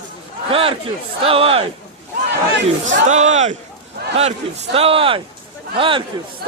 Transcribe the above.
Харків, вставай! Харків, вставай! Харків, вставай! Харків, вставай!